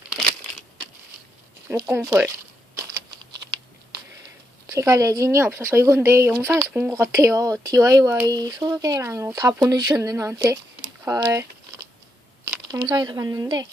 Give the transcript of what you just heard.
목공풀. 제가 레진이 없어서 이건 내 영상에서 본 것 같아요. DIY 소개랑 이런 거 다 보내주셨네, 나한테. 헐. 영상에서 봤는데.